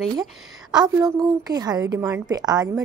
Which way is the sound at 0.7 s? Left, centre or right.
Centre.